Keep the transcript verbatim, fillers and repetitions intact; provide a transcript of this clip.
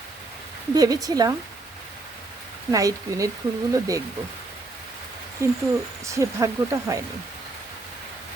ভেবেছিলাম নাইট কুইনের ফুলগুলো দেখব, কিন্তু সে ভাগ্যটা হয়নি।